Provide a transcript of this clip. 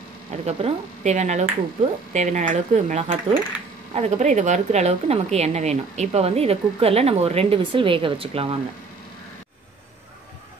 அதுக்கப்புறம் தேவையான அளவுக்கு உப்பு, தேவையான அளவுக்கு மிளகாத்தூள், அதுக்கப்புறம் இதை வறுக்கிற அளவுக்கு நமக்கு எண்ணெய் வேணும். இப்போ வந்து இதை குக்கரில் நம்ம ஒரு 2 விசில் வேக வச்சுக்கலாம் வாங்க.